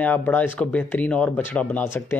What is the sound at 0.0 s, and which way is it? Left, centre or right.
Speech, left.